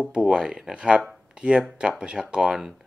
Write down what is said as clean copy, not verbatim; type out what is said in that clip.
ป่วยนะครับ เทียบกับประชากร